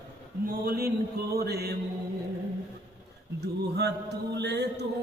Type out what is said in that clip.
মলিন করে মুখ, দুহাত তুলে।